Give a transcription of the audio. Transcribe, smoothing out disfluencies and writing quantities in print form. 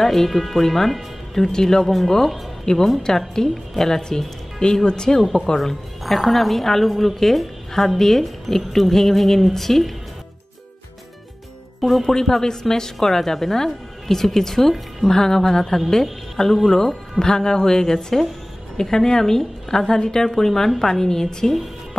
এইটুক পরিমাণ, 2টি লবঙ্গ এবং 4টি এলাচি। এই হচ্ছে উপকরণ। এখন আমি আলুগুলোকে হাত দিয়ে একটু ভেঙে ভেঙে নিচ্ছি। পুরোপুরিভাবে স্ম্যাশ করা যাবে না, কিছু কিছু ভাঙা ভাঙা থাকবে। আলুগুলো ভাঙা হয়ে গেছে। এখানে আমি আধা লিটার পরিমাণ পানি নিয়েছি।